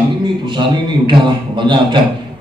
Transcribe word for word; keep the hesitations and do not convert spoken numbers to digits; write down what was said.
Ini, perusahaan ini, udahlah pokoknya ada.